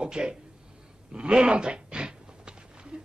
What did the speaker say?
オッケー。もう満タイ。